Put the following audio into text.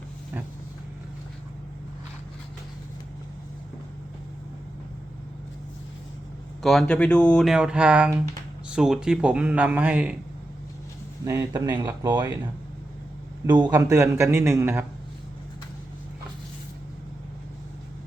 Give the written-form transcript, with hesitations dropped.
นะครับ ก่อนจะไปดูแนวทางสูตรที่ผมนำมาให้ ในตำแหน่งหลักร้อยนะครับ ดูคำเตือนกันนิดนึงนะครับ